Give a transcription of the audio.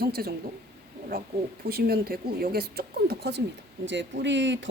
성체 정도라고 보시면 되고, 여기에서 조금 더 커집니다. 이제 뿌리 더